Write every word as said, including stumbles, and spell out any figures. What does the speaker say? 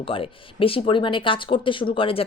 করে, বেশি পরিমাণে কাজ করতে শুরু করে। যাতে।